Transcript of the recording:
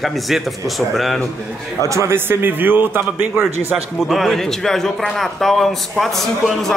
Camiseta ficou sobrando. A última vez que você me viu, eu tava bem gordinho. Você acha que mudou muito? A gente viajou pra Natal há uns 4, 5 anos.